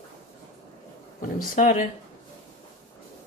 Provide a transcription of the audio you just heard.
Punem sare.